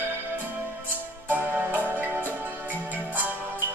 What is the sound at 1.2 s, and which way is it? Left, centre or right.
Music, right.